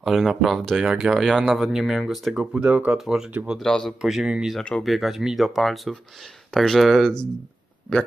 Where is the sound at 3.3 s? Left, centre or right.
Right.